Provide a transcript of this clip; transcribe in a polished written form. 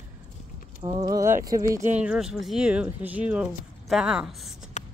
Although that could be dangerous with you because you are fast.